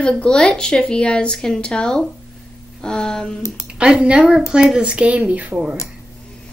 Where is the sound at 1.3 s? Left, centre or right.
Centre.